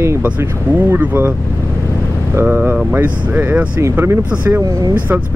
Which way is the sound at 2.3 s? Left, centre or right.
Right.